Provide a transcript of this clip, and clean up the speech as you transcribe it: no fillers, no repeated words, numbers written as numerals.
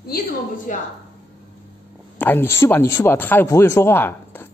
你怎么不去啊？哎，你去吧，你去吧，他又不会说话。